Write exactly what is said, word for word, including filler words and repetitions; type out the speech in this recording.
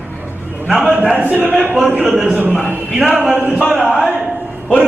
நம்ம தரிசனமே பொறுக்கிற தரிசனம் தான். பினா வருது. ஒரு.